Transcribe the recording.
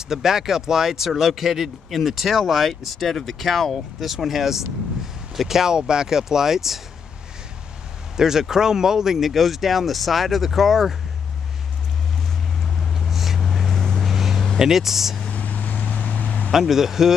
The backup lights are located in the tail light instead of the cowl. This one has the cowl backup lights. There's a chrome molding that goes down the side of the car, and it's under the hood.